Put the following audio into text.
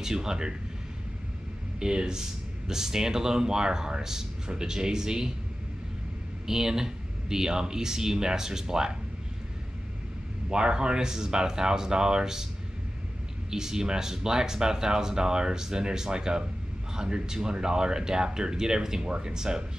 200 is the standalone wire harness for the JZ and the ECUMasters Black. Wire harness is about $1,000. ECUMasters Black's about $1,000. Then there's like a $100, $200 adapter to get everything working. So